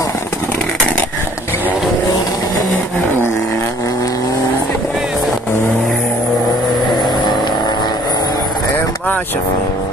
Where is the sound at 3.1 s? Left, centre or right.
Left.